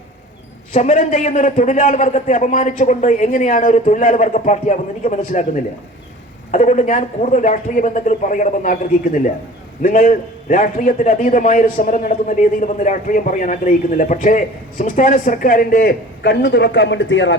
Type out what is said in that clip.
സമരം ചെയ്യുന്ന ഒരു തൊഴിലാളി വർഗത്തെ അപമാനിച്ചുകൊണ്ട് എങ്ങനെയാണ് ഒരു തൊഴിലാളി വർഗ പാർട്ടിയാവുന്നത്? എനിക്ക് മനസ്സിലാക്കുന്നില്ല. അതുകൊണ്ട് ഞാൻ കൂടുതൽ രാഷ്ട്രീയം എന്തെങ്കിലും പറയണമെന്ന് ആഗ്രഹിക്കുന്നില്ല. നിങ്ങൾ രാഷ്ട്രീയത്തിന് അതീതമായൊരു സമരം നടത്തുന്ന വേദിയിൽ വന്ന് രാഷ്ട്രീയം പറയാൻ ആഗ്രഹിക്കുന്നില്ല. പക്ഷേ സംസ്ഥാന സർക്കാരിന്റെ കണ്ണു തുറക്കാൻ വേണ്ടി തയ്യാറാക്കും.